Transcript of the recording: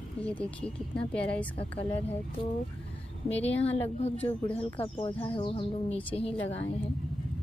ये देखिए कितना प्यारा इसका कलर है। तो मेरे यहाँ लगभग जो गुड़हल का पौधा है वो हम लोग नीचे ही लगाए हैं।